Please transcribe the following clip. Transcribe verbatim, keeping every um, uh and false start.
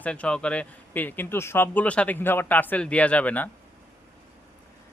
সহকারে, কিন্তু সবগুলোর সাথে কিন্তু আবার টার্সেল দেওয়া যাবে না।